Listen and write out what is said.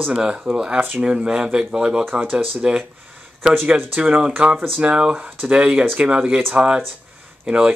In a little afternoon Manvik volleyball contest today. Coach, you guys are 2-0 in conference now. Today, you guys came out of the gates hot. You know, like